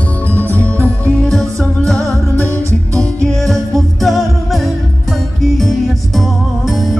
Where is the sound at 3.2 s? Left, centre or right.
Centre.